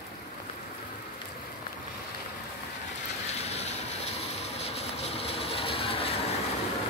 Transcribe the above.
(no speech)